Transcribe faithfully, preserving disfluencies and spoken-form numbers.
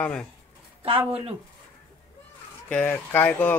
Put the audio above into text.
है? का बोलूं? के काय को।